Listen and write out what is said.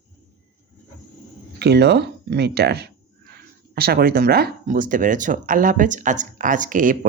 Kilometre. আশা করি তোমরা বুঝতে পেরেছো। আল্লাহ হাফেজ। আজকে এ।